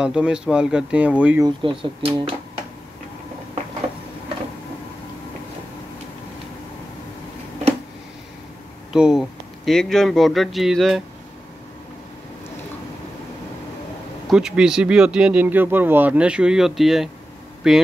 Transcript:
दांतों में इस्तेमाल करते हैं वही यूज़ कर सकते हैं। तो एक जो इम्पोर्टेंट चीज़ है, कुछ पीसीबी होती हैं जिनके ऊपर वार्निश हुई होती है, पेंट।